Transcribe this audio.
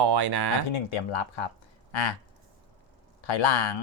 อยนะ อ่ะพี่หนึ่งเตรียมรับครับ อ่ะ ถอยหลัง